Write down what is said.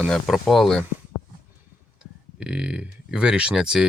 Мене пропали. І вирішення цієї.